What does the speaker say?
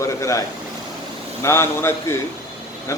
வருகிறாய். நான் உனக்கு.